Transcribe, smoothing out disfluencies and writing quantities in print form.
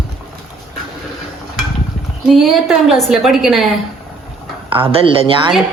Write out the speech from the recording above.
നീ എത്രാം ക്ലാസ്സിലാ പഠിക്കണേ? അതല്ല, ഞാൻ.